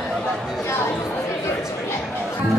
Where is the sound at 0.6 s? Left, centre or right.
Left.